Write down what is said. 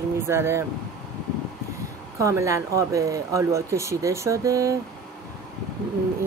می‌ذاره. کاملا آب آلوها کشیده شده.